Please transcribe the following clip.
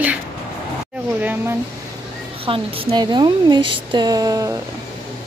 Ուրեմն խանութներում միշտ։